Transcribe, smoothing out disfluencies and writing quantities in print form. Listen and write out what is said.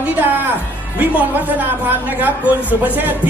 นิดา วิมลวัฒนาพันธ์นะครับ คุณสุภเชษฐ์